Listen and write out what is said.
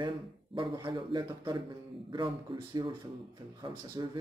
برضو حاجة لا تقترب من جرام كوليسترول في الخمسة serving.